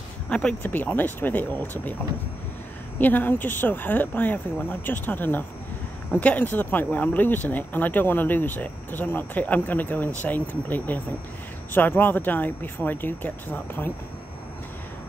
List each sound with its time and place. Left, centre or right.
0.3 s speech: centre
0.6 s speech: left
3.0 s speech: left